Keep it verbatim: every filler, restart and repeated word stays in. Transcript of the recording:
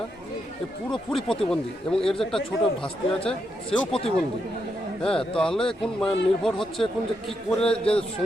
এ পুরোপুরি প্রতিবন্ধী এবং এর যে একটা ছোট ভাস্তি আছে, সেও প্রতিবন্ধী। হ্যাঁ, তাহলে এখন মানে নির্ভর হচ্ছে এখন যে কি করে যে।